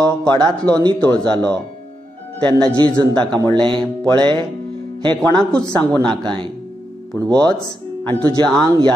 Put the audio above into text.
कोडांतलो नितळ जालो. तेन्ना जेजून ताका म्हणलें, पळय, हें कोणाकूच सांगू नाकाय, पूण वच आनी तुजें आंग.